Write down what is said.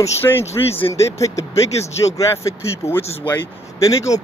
Some strange reason, they pick the biggest geographic people, which is white. Then they gonna